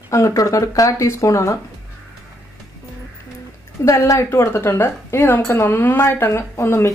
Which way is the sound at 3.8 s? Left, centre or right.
Left.